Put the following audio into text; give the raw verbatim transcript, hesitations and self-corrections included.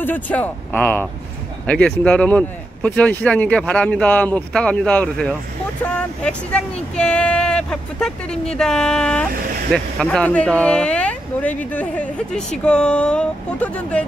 좋죠. 아, 알겠습니다. 그러면 네. 포천 시장님께 바랍니다. 뭐 부탁합니다. 그러세요. 포천 백시장님께 바- 부탁드립니다. 네, 감사합니다. 아트밸리에 노래비도 해- 해주시고 포토존도.